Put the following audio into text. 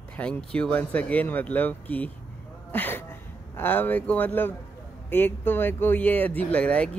Thank you once again. मतलब कि मेरे को मतलब एक तो मेरे को ये अजीब लग रहा है कि।